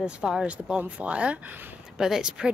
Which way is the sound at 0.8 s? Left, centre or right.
Centre.